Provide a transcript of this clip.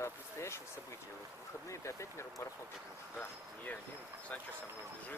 Предстоящем событии. Вот в выходные ты опять марафон побежишь? Да, не я один, Санчо со мной бежит.